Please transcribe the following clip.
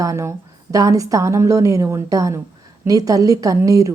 దాని స్థానంలో నేను ఉంటాను. నీ తల్లి కన్నీరు.